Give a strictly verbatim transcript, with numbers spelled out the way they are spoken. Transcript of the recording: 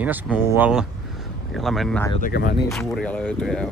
Mihinäs muualla. Siellä mennään jo tekemään niin suuria löytöjä.